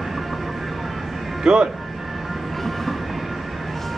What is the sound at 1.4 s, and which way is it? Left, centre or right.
Speech, right.